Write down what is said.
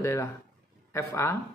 adalah FA.